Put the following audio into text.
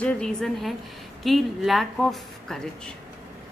Reason है कि lack of courage.